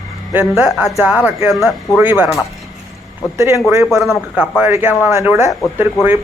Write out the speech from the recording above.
വെന്ത് ആ ചാറൊക്കെ ഒന്ന് കുറുകി വരണം. ഒത്തിരിയും കുറുകി പോരാ, നമുക്ക് കപ്പ കഴിക്കാനുള്ളതാണ് അതിന്റെ കൂടെ. ഒത്തിരി കുറുകി.